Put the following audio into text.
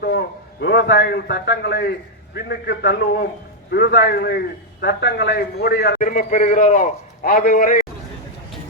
விவசாயிகள் சட்டங்களை பின்னுக்கு தள்ளுவோம். விவசாயிகளை சட்டங்களை மோடி திரும்ப பெறுகிறோம். அதுவரை.